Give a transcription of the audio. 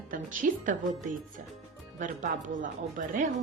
Там чиста водиця. Верба була оберегом.